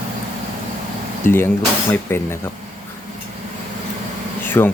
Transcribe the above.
เลี้ยงลูกไม่เป็นนะครับ ช่วง